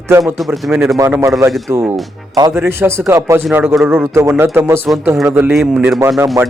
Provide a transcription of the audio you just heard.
ವೃತ್ತ ಮತ್ತು ಪ್ರತಿಮೆ ನಿರ್ಮಾಣ ಮಾಡಲಾಗಿತ್ತು. ಆದರೆ ಶಾಸಕ ಅಪ್ಪಾಜಿ ನಾಡಗೌಡರು ವೃತ್ತವನ್ನು ತಮ್ಮ ಸ್ವಂತ ಹಣದಲ್ಲಿ ನಿರ್ಮಾಣ.